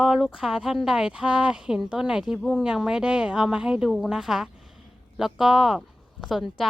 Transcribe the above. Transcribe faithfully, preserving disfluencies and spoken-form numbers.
ลูกค้าท่านใดถ้าเห็นต้นไหนที่บุ้งยังไม่ได้เอามาให้ดูนะคะ แล้วก็สนใจ